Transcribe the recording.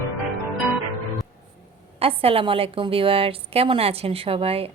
আসসালামু আলাইকুম ভিউয়ার্স, কেমন আছেন সবাই?